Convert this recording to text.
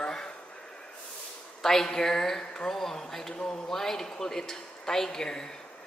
Tiger prawn. I don't know why they call it tiger.